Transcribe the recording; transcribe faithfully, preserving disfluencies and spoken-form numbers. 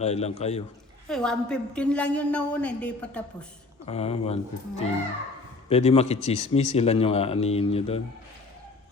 Kailan kayo? Eh, one fifteen lang yun nauna, hindi pa tapos. Ah, one fifteen. Pwede makichismis, ilan yung aanihin nyo doon?